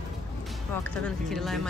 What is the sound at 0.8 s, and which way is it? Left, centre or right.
Speech, centre.